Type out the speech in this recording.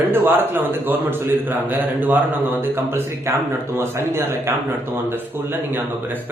2 வாரத்துல வந்து கவர்மெண்ட் சொல்லியிருக்காங்க, 2 வாரம் நாங்க வந்து கம்பல்சரி கேம்ப் நடத்துவோம், சனி ஞாயிறுல கேம்ப் நடத்துவோம் அந்த ஸ்கூல்ல, நீங்க அங்க.